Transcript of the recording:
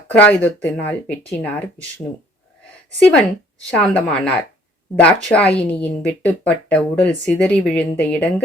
சக்கராயுதத்தினால் வெட்டினார் விஷ்ணு. சிவன் சாந்தமானார். தாட்சாயினியின் வெட்டுப்பட்ட உடல் சிதறி விழுந்த இடங்கள்.